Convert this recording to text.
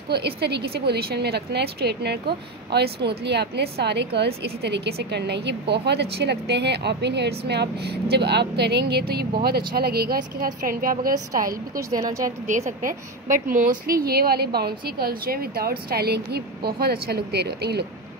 को इस तरीके से पोजीशन में रखना है स्ट्रेटनर को और स्मूथली आपने सारे कर्ल्स इसी तरीके से करना है। ये बहुत अच्छे लगते हैं ओपन हेयर्स में, आप जब आप करेंगे तो ये बहुत अच्छा लगेगा। इसके साथ फ्रंट पे आप अगर स्टाइल भी कुछ देना चाहें तो दे सकते हैं, बट मोस्टली ये वाले बाउंसी कर्ल्स जो है विदाउट स्टाइलिंग ही बहुत अच्छा लुक दे रहे होते हैं ये लुक।